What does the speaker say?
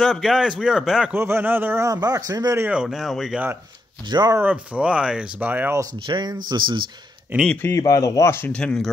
What's up, guys? We are back with another unboxing video. Now we got Jar of Flies by Alice in Chains. This is an EP by the Washington